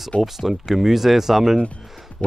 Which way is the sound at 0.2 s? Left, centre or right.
Centre.